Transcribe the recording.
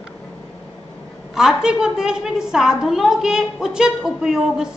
आर्थिक उद्देश्य में कि साधनों के उचित उपयोग।